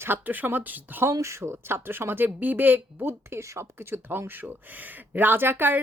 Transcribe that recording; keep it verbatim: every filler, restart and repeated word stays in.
ছাত্র সমাজ ধ্বংস, ছাত্র সমাজের বিবেক, বুদ্ধি সবকিছু ধ্বংস। রাজাকার।